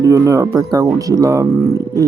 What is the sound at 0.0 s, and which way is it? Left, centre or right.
Speech, centre.